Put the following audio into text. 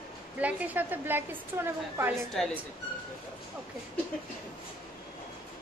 ব্ল্যাকের সাথে black stone এবং পার্লের। স্টাইলিশ। ওকে।